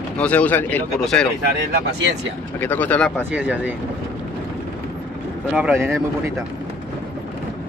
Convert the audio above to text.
No se usa el crucero. Utilizar es la paciencia. Aquí toca usar la paciencia, sí. Es una fraileña muy bonita.